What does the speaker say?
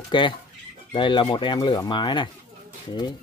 Ok, đây là một em lửa mái này. Đấy.